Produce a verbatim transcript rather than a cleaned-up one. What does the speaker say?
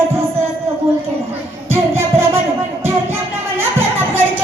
हसत कबूल केला. ठरल्याप्रमाणे ठरल्याप्रमाणे प्रतापगड.